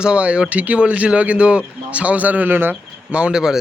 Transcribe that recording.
সবাই ও ঠিকই বলেছিল, কিন্তু সাহস আর হলো না। Mount Everest.